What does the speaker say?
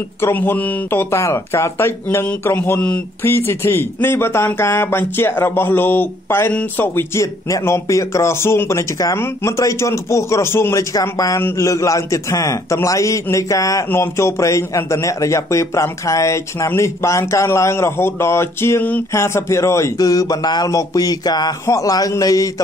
ក្រុមហ៊ុន Total Caltex និងក្រុមហ៊ុន PTT។ នេះបើតាមការបញ្ជាក់របស់លោកប៉ែនសុវិជាតិ អ្នកនាំពាក្យក្រសួងពាណិជ្ជកម្ម។ មន្ត្រីជាន់ខ្ពស់ក្រសួងពាណិជ្ជកម្មបានលើកឡើងទៀតថា តម្លៃនៃការនាំចូលប្រេងឥន្ធនៈរយៈពេល5ខែឆ្នាំនេះបានកើនឡើងរហូតដល់ជាង50% គឺបណ្ដាលមកពីការហក់ឡើងនៃ